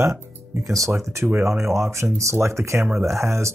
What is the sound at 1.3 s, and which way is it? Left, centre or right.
Speech, right.